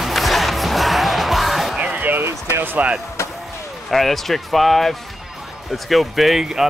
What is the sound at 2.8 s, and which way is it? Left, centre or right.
Speech, right.